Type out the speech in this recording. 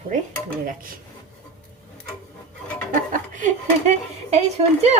করে তুলে রাখি। এই শুনছো?